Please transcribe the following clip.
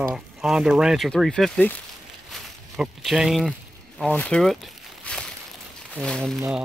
Honda Rancher 350. Hook the chain onto it and